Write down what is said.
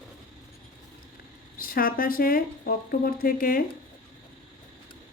27শে October থেকে।